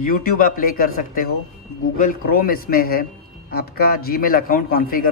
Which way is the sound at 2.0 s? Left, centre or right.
Left.